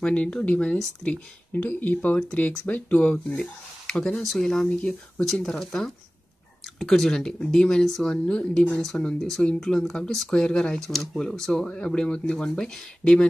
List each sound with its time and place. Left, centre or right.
0.0 s speech: centre
1.5 s speech: left